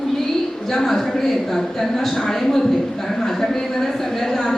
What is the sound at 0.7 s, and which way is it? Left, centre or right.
A man's voice, centre.